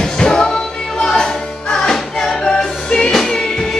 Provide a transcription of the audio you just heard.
Show me what I never see.